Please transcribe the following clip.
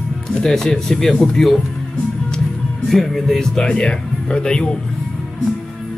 Это я себе купил фирменное издание. Продаю.